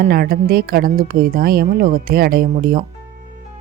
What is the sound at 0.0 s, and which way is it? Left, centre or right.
Speech, right.